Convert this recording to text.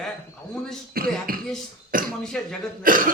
ಅವನಷ್ಟು happiest ಮನುಷ್ಯ ಜಗತ್ತಿನಲ್ಲಿ.